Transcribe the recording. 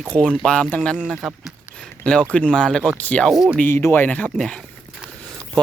โคนปาล์มทั้งนั้นนะครับ แล้วขึ้นมาแล้วก็เขียวดีด้วยนะครับเนี่ย